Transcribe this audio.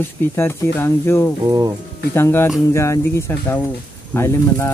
Hospitalchi ra·angjok. Oh. Tangka dongja, indakesa da·o. Aile mala.